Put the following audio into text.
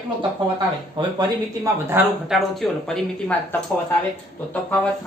કેટલો તફાવત આવે? હવે પરિમિતિમાં વધારો ઘટાડો થયો એટલે પરિમિતિમાં તફાવત આવે, તો તફાવત.